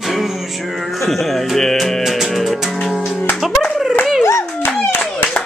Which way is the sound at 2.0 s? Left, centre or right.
Centre.